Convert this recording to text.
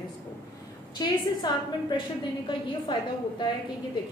इसको। 6 से 7 minute pressure देने का ये फ़ायदा होता है कि ये देखिए।